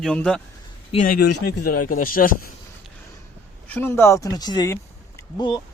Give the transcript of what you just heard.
Videomda yine görüşmek üzere arkadaşlar. Şunun da altını çizeyim. Bu.